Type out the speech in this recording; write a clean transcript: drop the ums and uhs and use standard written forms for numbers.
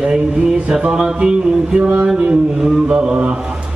أيدي سفرة كرام بررة.